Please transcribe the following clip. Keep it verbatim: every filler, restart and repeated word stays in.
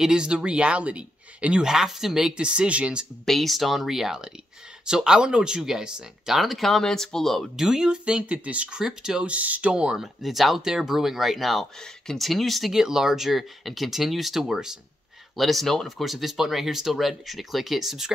It is the reality. And you have to make decisions based on reality. So I wanna know what you guys think. Down in the comments below, do you think that this crypto storm that's out there brewing right now continues to get larger and continues to worsen? Let us know. And of course, if this button right here is still red, make sure to click it, subscribe.